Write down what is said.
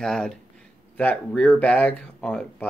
Had that rear bag by